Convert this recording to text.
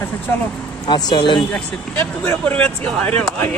আচ্ছা চলো। আচ্ছা চলেন। পুকুরে পড়বে আজকে ভাই রে ভাই।